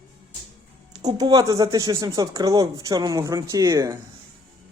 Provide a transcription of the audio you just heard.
Купувати за 1700 крило в чорному ґрунті.